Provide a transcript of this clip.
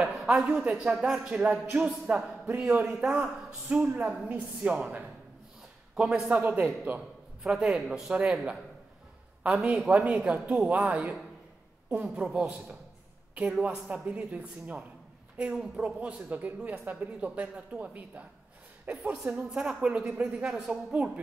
Aiutaci a darci la giusta priorità sulla missione. Come è stato detto, fratello, sorella, amico, amica, tu hai un proposito che lo ha stabilito il Signore. È un proposito che Lui ha stabilito per la tua vita. E forse non sarà quello di predicare su un pulpito.